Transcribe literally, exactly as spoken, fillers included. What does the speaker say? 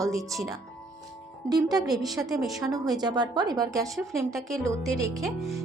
দিচ্ছি না। ডিমটা গ্রেভির সাথে মেশানো হয়ে যাবার পর এবার গ্যাসের ফ্লেমটাকে লোতে রেখে।